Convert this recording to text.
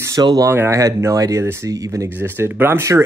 So long and I had no idea this even existed, but I'm sure